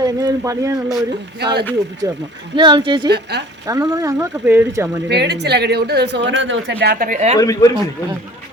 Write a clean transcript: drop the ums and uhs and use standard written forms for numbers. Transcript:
എങ്ങനെയും പണിയാനുള്ള ഒരു സാഹചര്യം ഒപ്പിച്ചു തരണം. ഇല്ലേ ചേച്ചി? കാരണം എന്ന് പറഞ്ഞാൽ ഞങ്ങളൊക്കെ പേടിച്ചാ മോനെ. പേടിച്ചില്ല കഴിയും. ഒരു ദിവസം ഓരോ ദിവസം രാത്രി. ഒരു മിനിറ്റ്, ഒരു മിനിറ്റ്.